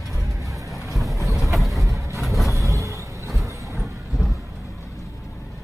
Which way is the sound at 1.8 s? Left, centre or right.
Right.